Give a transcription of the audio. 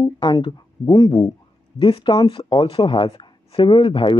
And Gongbu, this dance also has several variations.